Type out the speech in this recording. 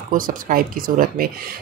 को सब्सक्राइब की सूरत में।